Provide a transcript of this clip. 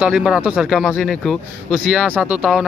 500 harga masih nego. Usia 1 tahun.